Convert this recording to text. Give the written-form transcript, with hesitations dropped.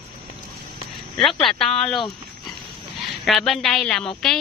Rất là to luôn. Rồi bên đây là một cái.